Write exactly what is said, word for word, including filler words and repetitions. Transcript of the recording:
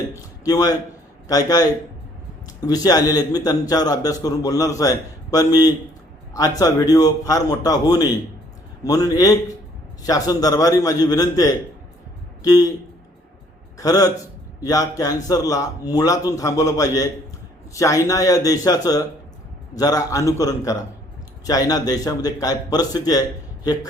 किंवा काय काय विषय आलेले आहेत, मी त्यांच्यावर अभ्यास करून बोलणारच आहे. पण मी आजचा व्हिडिओ फार मोठा होऊ नये म्हणून एक शासन दरबारी माझी विनंती आहे की खरंच या कॅन्सरला मुळातून थांबवलं पाहिजे. चायना या देशाचं जरा अनुकरण करा. चायना देशामध्ये काय परिस्थिती आहे हे.